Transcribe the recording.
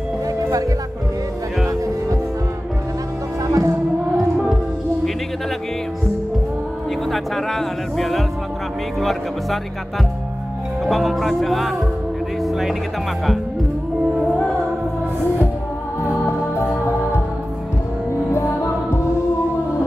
Ya. Ini kita lagi ikut acara halal bihalal silaturahmi keluarga besar Ikatan Kepamong Kerajaan. Jadi setelah ini kita makan.